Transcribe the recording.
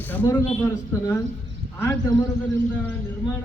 ಡಮರುಗ ಬಾರಿಸ್ತಾನ. ಆ ಡಮರುಗದಿಂದ ನಿರ್ಮಾಣ.